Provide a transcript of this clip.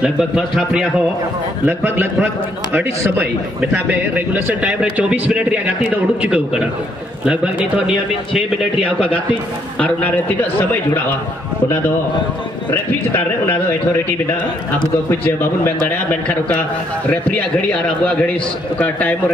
लगभग first half रिया हो लगभग अड़ी समय मेता में रेगुलेशन टाइम रे 24 मिनट रिया गाती दो उडुक चुकव कना। लगभग नितो नियमित 6 मिनट रिया का गाती और उना रे तिना समय जुड़ावा उना दो रेफरी चेतान रे उना दो अथॉरिटी मेना आबू दो कुछ बाबुन मेन दाड़ेया मेनखान ओका रेफरी घड़ी और आबुआ घड़ी ओका टाइम।